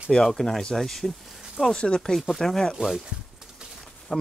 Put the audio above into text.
the organisation, but also the people directly.